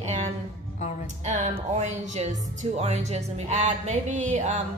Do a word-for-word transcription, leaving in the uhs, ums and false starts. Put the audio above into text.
And Orange. Um, oranges, two oranges, and we add maybe um,